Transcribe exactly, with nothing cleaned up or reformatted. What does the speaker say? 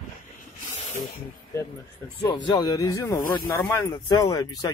Все, взял я резину, вроде нормально, целая, без всяких.